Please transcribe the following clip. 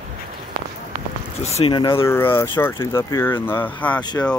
Just seen another shark tooth up here in the high shell.